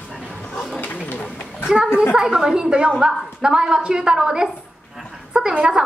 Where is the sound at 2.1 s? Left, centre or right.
Centre.